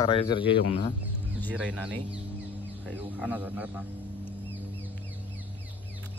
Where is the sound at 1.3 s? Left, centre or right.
Centre.